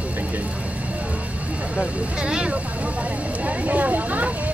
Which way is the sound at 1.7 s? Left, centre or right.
Centre.